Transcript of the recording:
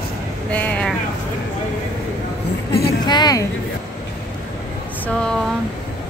There. Okay. So,